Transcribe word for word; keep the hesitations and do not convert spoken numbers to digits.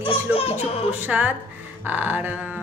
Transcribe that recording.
দিয়েছিল কিছু প্রসাদ আর।